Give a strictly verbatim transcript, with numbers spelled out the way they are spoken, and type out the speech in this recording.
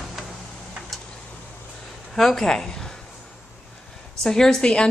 Okay, so here's the